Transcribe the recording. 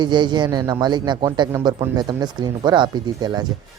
જાય છે અને એના માલિકના કોન્ટેક્ટ નંબર પણ મેં તમને સ્ક્રીન ઉપર આપી દીધેલા છે.